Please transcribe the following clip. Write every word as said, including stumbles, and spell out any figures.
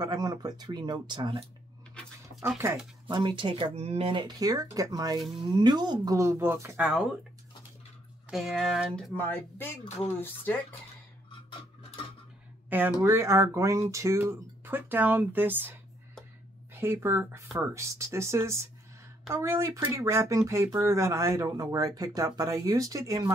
But I'm gonna put three notes on it. Okay, let me take a minute here, get my new glue book out and my big glue stick. And we are going to put down this paper first. This is a really pretty wrapping paper that I don't know where I picked up, but I used it in my